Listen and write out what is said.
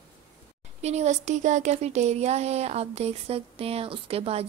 University का cafeteria है, आप देख सकते हैं। उसके बाद।